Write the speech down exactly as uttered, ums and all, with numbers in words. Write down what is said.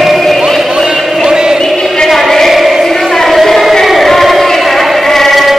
머리, 머리, 머리. 님께서는 지금 바로 시상대로 올라와 주시기 바랍니다.